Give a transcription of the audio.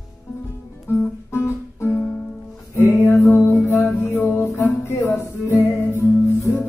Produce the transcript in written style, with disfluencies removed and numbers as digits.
部屋の鍵をかけ忘れ。